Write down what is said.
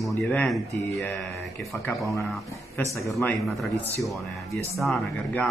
Di eventi che fa capo a una festa che ormai è una tradizione viestana, gargana.